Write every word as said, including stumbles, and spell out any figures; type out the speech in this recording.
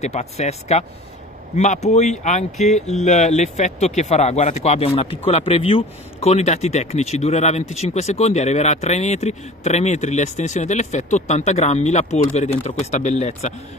Pazzesca, ma poi anche l'effetto che farà. Guardate qua, abbiamo una piccola preview con i dati tecnici. Durerà venticinque secondi, arriverà a tre metri, tre metri l'estensione dell'effetto, ottanta grammi la polvere dentro questa bellezza.